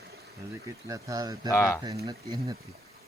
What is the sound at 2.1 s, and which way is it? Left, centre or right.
Speech, centre.